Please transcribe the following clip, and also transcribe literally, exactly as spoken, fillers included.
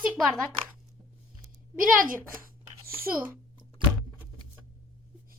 Plastik bardak. Birazcık su.